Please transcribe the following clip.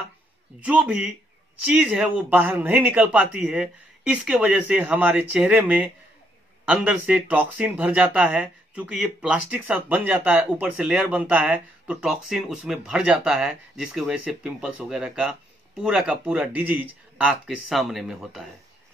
जो भी चीज है वो बाहर नहीं निकल पाती है। इसके वजह से हमारे चेहरे में अंदर से टॉक्सिन भर जाता है। क्योंकि ये प्लास्टिक सा बन जाता है, ऊपर से लेयर बनता है, तो टॉक्सिन उसमें भर जाता है, जिसकी वजह से पिंपल्स वगैरह का पूरा का पूरा डिजीज आपके सामने में होता है।